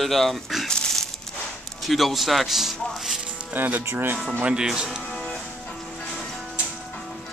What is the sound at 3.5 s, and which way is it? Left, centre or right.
Speech, right.